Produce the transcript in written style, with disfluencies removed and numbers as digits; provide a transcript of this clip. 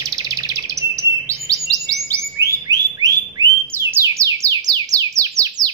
(no speech)